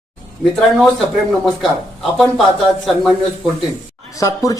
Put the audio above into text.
मित्रांनो, सप्रेम नमस्कार. आपण पाहतात सन्मान न्यूज 14. सातपूर.